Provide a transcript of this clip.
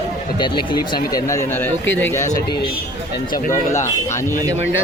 तर त्यातले क्लिप्स आम्ही त्यांना देणार आहे. Okay, thank you. त्यासाठी त्यांच्या ब्लॉगला आणि मंडळ.